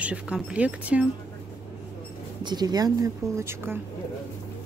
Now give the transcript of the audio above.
В комплекте. Деревянная полочка.